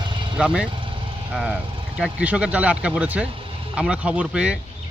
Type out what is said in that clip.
গ্রামে এক কৃষকের জালে আটকা পড়েছে। আমরা খবর পেয়ে